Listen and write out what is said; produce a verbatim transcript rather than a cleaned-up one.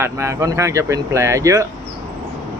มาค่อนข้างจะเป็นแผลเยอะ